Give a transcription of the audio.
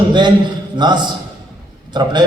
День в нас трапляється.